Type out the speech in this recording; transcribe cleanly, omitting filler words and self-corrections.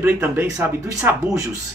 Lembrei também, sabe, dos sabujos.